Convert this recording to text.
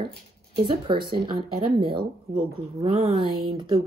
Is a person at a mill who will grind the